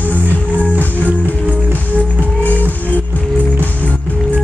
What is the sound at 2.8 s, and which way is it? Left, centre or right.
Music, left.